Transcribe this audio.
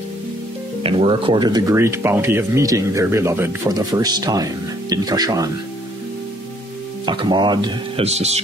and were accorded the great bounty of meeting their beloved for the first time in Kashan. Ahmad has